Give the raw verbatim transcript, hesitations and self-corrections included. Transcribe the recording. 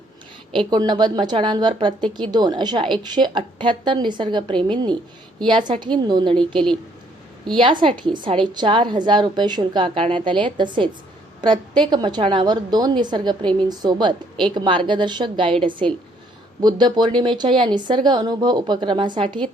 एकोणनव्वद मचाणांवर प्रत्येकी दोन अशा एकशे अठ्ठ्याहत्तर निसर्गप्रेमींनी यासाठी नोंदणी केली. यासाठी साडेचार हजार रुपये शुल्क आकारण्यात आले आहे. तसेच प्रत्येक मचाणावर दोन निसर्गप्रेमींसोबत एक मार्गदर्शक गाईड असेल. बुद्ध पौर्णिमेच्या या निसर्ग अनुभव उपक्रमासाठी.